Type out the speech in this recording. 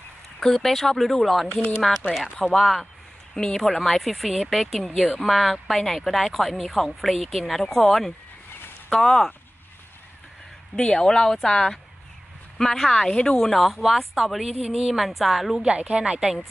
คือเป้ชอบฤดูร้อนที่นี่มากเลยอะเพราะว่ามีผลไม้ฟรีๆให้เป้กินเยอะมาก ไปไหนก็ได้ขอให้มีของฟรีกินนะทุกคน ก็ เดี๋ยวเราจะมาถ่ายให้ดูเนาะว่าสตรอเบอรี่ที่นี่มันจะลูกใหญ่แค่ไหนแต่จ